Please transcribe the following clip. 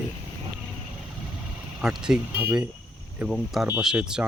আর্থিকভাবে এবং তার পাশে।